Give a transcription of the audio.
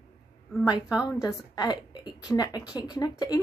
My phone I can't connect to